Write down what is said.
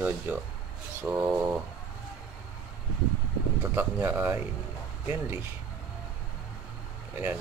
Jojo. So, ang tatak niya ay Kenley. Ayan.